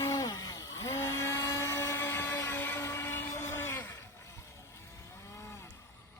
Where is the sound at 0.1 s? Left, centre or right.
Left.